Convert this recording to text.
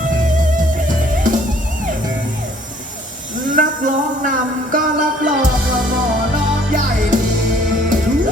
นักร้องนำก็รับรองว่าหมอน้องใหญ่ดี